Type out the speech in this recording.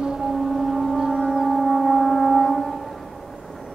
(no speech)